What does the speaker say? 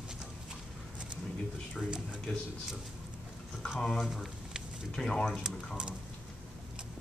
Let me get the street. I guess it's Pecan or between Orange and Pecan.